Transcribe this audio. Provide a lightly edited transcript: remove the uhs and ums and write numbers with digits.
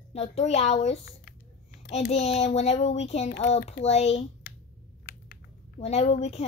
No, 3 hours. And then whenever we can play,